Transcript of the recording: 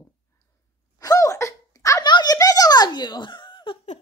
Who? I know your nigga love you.